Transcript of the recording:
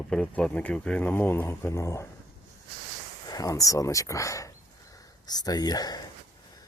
Передплатники україномовного каналу. Ан сонечко стає.